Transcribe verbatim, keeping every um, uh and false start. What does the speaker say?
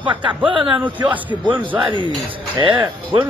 Copacabana, no quiosque Buenos Aires. É, Buenos